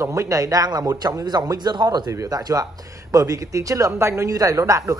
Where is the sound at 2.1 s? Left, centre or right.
Right.